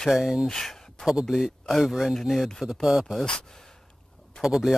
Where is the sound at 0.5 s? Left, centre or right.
Centre.